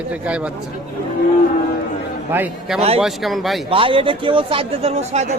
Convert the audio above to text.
যে গাই বাচ্চা ভাই, কেমন বয়স কেমন ভাই? ভাই, এটা কেবল 4 দাঁতের 6 দাঁত।